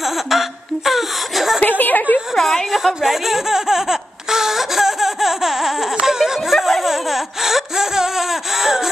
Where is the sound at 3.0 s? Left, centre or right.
Centre.